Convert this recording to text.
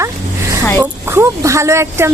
ও খুব ভালো একটা।